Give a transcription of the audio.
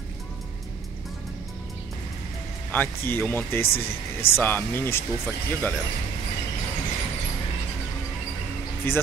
Aqui eu montei essa mini estufa aqui, galera. Fiz